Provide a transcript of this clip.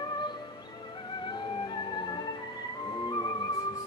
Oh,